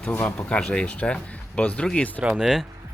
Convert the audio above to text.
Tu wam pokażę jeszcze, bo z drugiej strony.